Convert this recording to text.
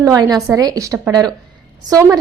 అయినా సరే ఇష్టపడరు. సోమరి.